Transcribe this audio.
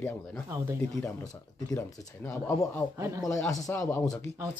आउँदैन। आउँदैन। त्यति राम्रो छ, त्यति राम्रो चाहिँ छैन। अब मलाई आशा छ अब आउँछ कि। आउँछ।